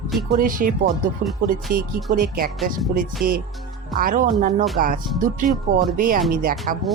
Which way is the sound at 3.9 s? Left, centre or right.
Right.